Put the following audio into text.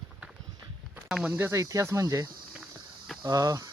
या मंदिराचा इतिहास म्हणजे